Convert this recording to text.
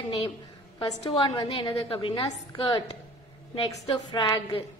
Name. First one வந்து என்னதுக்கு அப்படின்னா skirt, next frock.